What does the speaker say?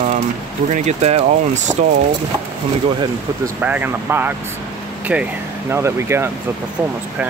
We're gonna get that all installed. Let me go ahead and put this back in the box. Okay, now that we got the Performance Pack